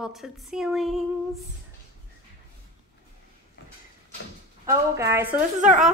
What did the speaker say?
Vaulted ceilings. Oh guys, so this is our